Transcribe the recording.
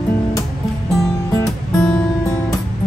(no speech)